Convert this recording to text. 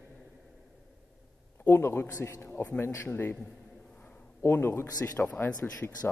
Ohne Rücksicht auf Menschenleben, ohne Rücksicht auf Einzelschicksale.